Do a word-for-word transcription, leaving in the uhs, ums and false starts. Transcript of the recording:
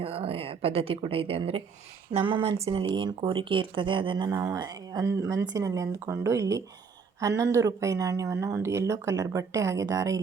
ಪದ್ಧತಿ ಕೂಡ ಇದೆ. ಅಂದರೆ ನಮ್ಮ ಮನಸ್ಸಿನಲ್ಲಿ ಏನು ಕೋರಿಕೆ ಇರ್ತದೆ ಅದನ್ನು ನಾವು ಅನ್ ಮನಸ್ಸಿನಲ್ಲಿ ಅಂದ್ಕೊಂಡು ಇಲ್ಲಿ ಹನ್ನೊಂದು ರೂಪಾಯಿ ನಾಣ್ಯವನ್ನು ಒಂದು ಯೆಲ್ಲೋ ಕಲರ್ ಬಟ್ಟೆ ಹಾಗೆ ದಾರ.